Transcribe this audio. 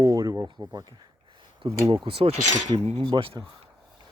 Поорював, хлопаки. Тут було кусочок такий, ну, бачите.